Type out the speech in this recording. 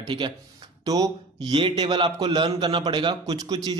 ठीक है। तो ये टेबल आपको लर्न करना पड़ेगा, कुछ कुछ चीजें।